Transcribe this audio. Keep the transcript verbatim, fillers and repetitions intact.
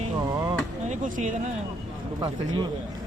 อ๋อ อันนี้กูซีแล้วนะ ตัดสินอยู่